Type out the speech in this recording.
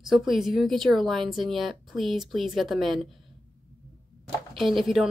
So please, if you don't get your lines in yet, please, please get them in. And if you don't